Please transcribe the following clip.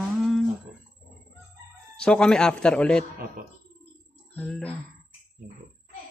Opo. So kami after ulit. Opo. Hala. Yun po.